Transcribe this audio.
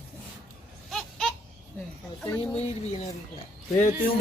Te himui bi na. Te.